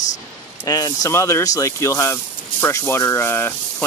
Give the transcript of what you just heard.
And some others, like you'll have freshwater